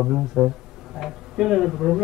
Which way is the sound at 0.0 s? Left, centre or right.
Centre.